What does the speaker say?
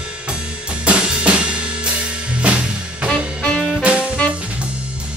(no speech)